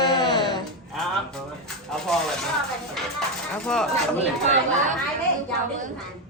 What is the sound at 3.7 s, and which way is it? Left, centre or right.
Speech, centre.